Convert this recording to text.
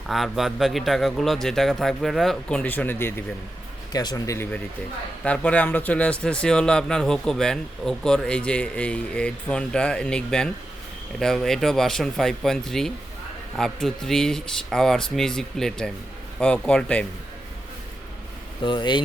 আর বাদ বাকি টাকাগুলো যে টাকা থাকবে এটা কন্ডিশনে দিয়ে দিবেন ক্যাশ অন ডেলিভারিতে। তারপরে আমরা চলে আসতেছি হলো আপনার হোকো ব্যান্ড, হোকোর এই যে এই হেডফোনটা নিক ব্যান্ড, এটাও version 5.3, up to 3 hours music play time O call time. তো এই।